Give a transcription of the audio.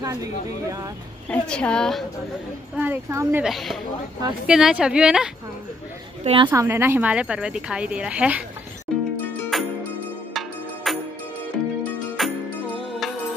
अच्छा वहाँ देख सामने पे कितना अच्छा व्यू है ना। तो यहाँ सामने ना हिमालय पर्वत दिखाई दे रहा है।